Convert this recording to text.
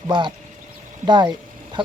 บาท ได้